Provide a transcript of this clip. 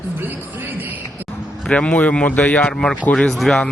Прямуємо до ярмарку.